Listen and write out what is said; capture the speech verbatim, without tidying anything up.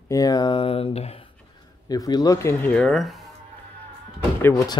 And if we look in here, it will tell.